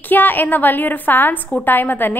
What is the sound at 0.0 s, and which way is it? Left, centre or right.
A woman's voice, left.